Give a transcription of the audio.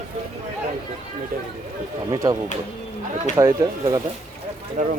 মিঠাপুকুর। কোথায় এটা জায়গাটা?